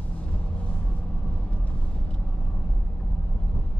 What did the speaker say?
(no speech)